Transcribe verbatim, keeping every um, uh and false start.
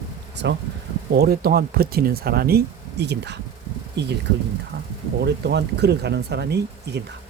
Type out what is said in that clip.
그래서 오랫동안 버티는 사람이 이긴다. 이길 극인가. 오랫동안 걸어가는 사람이 이긴다.